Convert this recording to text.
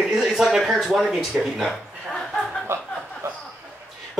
It's like my parents wanted me to get beaten up.